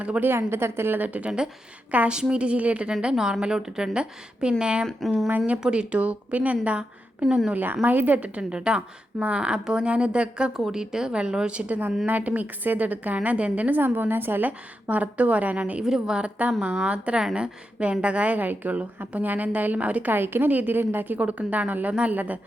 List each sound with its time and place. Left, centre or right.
0.2 s a woman's voice: right
0.9 s a woman's voice: right
2.0 s a woman's voice: centre
3.0 s a woman's voice: centre
4.9 s speech: centre
5.5 s a woman's voice: centre
7.5 s a woman's voice: right
8.2 s a woman's voice: centre
10.5 s a woman's voice: centre; by 13.7 s right
13.7 s a woman's voice: right
14.8 s a woman's voice: right
15.8 s a woman's voice: centre
16.2 s a woman's voice: right
20.1 s a woman's voice: right